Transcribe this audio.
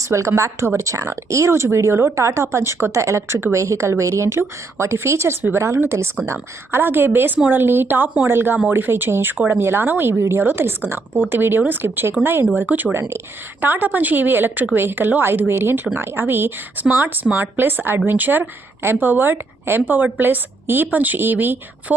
Welcome back to our channel. ఈ రోజు వీడియోలో టాటా పంచ్ కొత్త ఎలక్ట్రిక్ వెహికల్ వేరియంట్లు, వాటి ఫీచర్స్ వివరాలను తెలుసుకుందాం. అలాగే బేస్ మోడల్ని టాప్ మోడల్గా మోడిఫై చేయించుకోవడం ఎలానో ఈ వీడియోలో తెలుసుకుందాం. పూర్తి వీడియోను స్కిప్ చేయకుండా ఎండ్ వరకు చూడండి. టాటా punch EV electric వెహికల్లో ఐదు వేరియంట్లు ఉన్నాయి. అవి Smart, Smart Plus, Adventure, Empowered, Empowered Plus, ఈ పంచ్ ఈవీ.